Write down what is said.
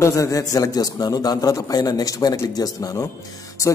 అయితే సెలెక్ట్ చేసుకున్నాను. దాని తర్వాత పైన నెక్స్ట్ పైన క్లిక్ చేస్తున్నాను. సో.